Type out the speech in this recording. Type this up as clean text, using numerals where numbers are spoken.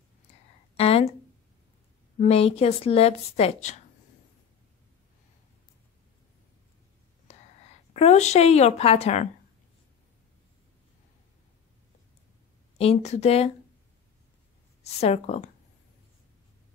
and make a slip stitch. Crochet your pattern into the circle.